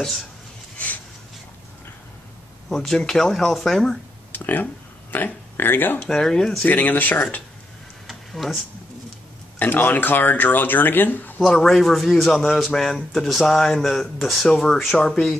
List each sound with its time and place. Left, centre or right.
0.7 s a sound: left
2.7 s speech: centre
4.3 s speech: left
6.0 s speech: centre
6.6 s speech: left
8.1 s a sound: centre
9.6 s speech: left
11.4 s speech: centre